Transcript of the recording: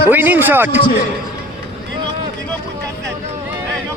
Winning shot.